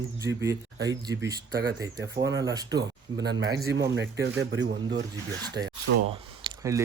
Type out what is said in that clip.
8 GB, 5 GB ಇಷ್ಟು ತಗತೈತೆ ಫೋನಲ್ಲಿ. ಅಷ್ಟು ನಾನು ಮ್ಯಾಕ್ಸಿಮಮ್ ನೆಟ್ ಇರೋದೇ ಬರೀ 1.5 GB ಅಷ್ಟೇ. ಸೊ ಇಲ್ಲಿ.